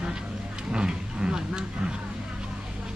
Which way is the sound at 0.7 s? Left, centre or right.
Centre.